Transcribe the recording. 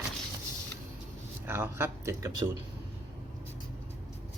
เอาครับ7กับ0